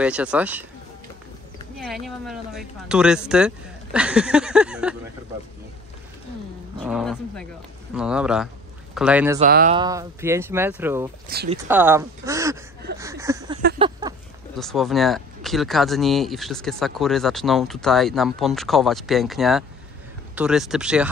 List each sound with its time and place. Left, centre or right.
0.0 s speech: centre
1.8 s speech: centre
6.8 s speech: centre
9.4 s speech: right
9.8 s speech: centre
11.2 s speech: right
11.6 s speech: centre
13.0 s a sound: centre
14.6 s speech: centre